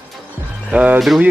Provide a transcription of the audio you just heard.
Druhý.